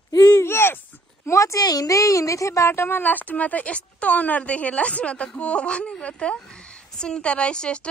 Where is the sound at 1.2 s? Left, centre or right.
Left.